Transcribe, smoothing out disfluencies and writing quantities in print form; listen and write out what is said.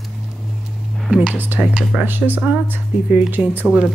Let me just take the brushes out. Be very gentle with the